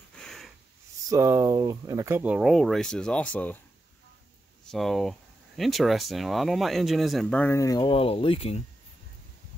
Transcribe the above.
So, and a couple of roll races also. So, interesting. Well, I know my engine isn't burning any oil or leaking.